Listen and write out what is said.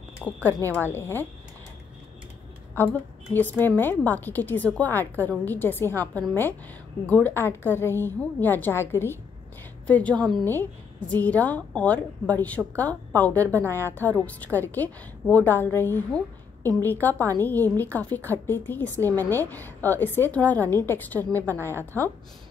Cook करने वाले हैं। अब इसमें मैं बाकी की चीज़ों को ऐड करूँगी, जैसे यहाँ पर मैं गुड़ ऐड कर रही हूँ या जैगरी। फिर जो हमने ज़ीरा और बड़ी शुभ का पाउडर बनाया था रोस्ट करके वो डाल रही हूँ। इमली का पानी, ये इमली काफ़ी खट्टी थी इसलिए मैंने इसे थोड़ा रनी टेक्सचर में बनाया था।